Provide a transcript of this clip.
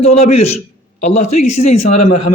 De olabilir. Allah diyor ki size insanlara merhamet.